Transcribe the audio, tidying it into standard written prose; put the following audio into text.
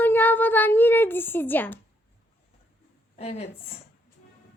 Havadan yine düşeceğim. Evet.